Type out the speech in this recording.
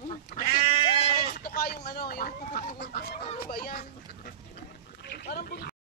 Nakikita ka yung ano, yung ano ba yan? Parang.